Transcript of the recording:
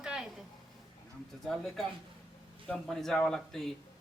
काय ते? आमचं चाललंय काम, कंपनी जावं लागतंय.